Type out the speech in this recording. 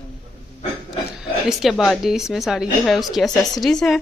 इसके बाद इसमें सारी जो है उसकी एसेसरीज़ हैं।